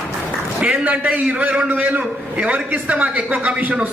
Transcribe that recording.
ఏంటంటే ఈ 22,000 ఎవరికి ఇస్తే మాకు ఎక్కువ కమిషన్ వస్తుంది.